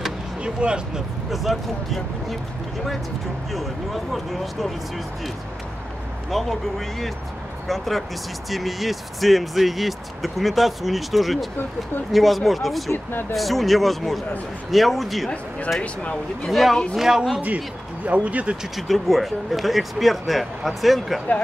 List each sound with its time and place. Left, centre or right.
0.4 s speech: centre
1.3 s speech: centre
3.5 s speech: centre
6.3 s speech: centre
7.6 s speech: centre
15.8 s speech: left
16.4 s speech: centre
18.0 s speech: right
18.8 s speech: centre